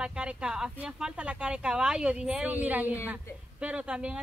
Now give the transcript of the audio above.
Hacía falta la cara de caballo, dijeron, sí, mira, Mirna. Pero también.